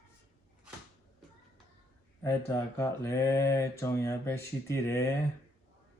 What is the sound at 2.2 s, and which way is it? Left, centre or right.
Mantra, centre.